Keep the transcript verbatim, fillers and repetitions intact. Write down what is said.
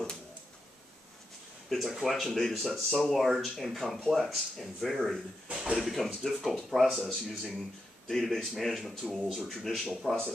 Than that. It's a collection data set so large and complex and varied that it becomes difficult to process using database management tools or traditional processing.